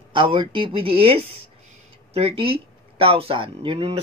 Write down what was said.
Our TPD is 30,000. Yun yung